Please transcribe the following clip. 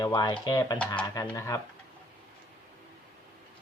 แก้ปัญหากันนะครับ